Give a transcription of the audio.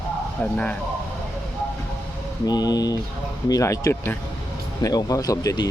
ด้านหน้า มีหลายจุดนะ ในองค์พระปฐมเจดีย์